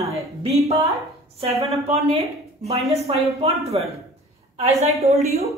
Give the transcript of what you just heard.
है। B part 7/8 minus 5/12। As I told you,